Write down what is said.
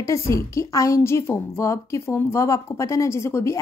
Let us सी कि ING form, verb की form, verb आपको पता है ना, जैसे कोई भी।